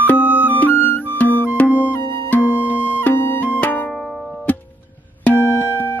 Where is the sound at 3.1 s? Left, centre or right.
Left.